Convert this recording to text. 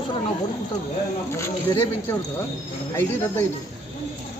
ನಾವು ಬೋರ್ಡ್ ಕೊಟ್ಟದ್ದು ಬೇರೆ ಬೆಂಕಿಯವ್ರದ್ದು ID ರದ್ದಾಯಿತು.